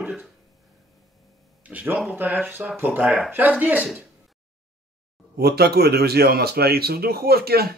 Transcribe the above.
Ждем полтора часа. Полтора. Сейчас 10. Вот такое, друзья, у нас творится в духовке.